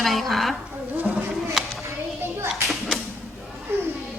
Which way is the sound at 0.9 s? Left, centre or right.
Right.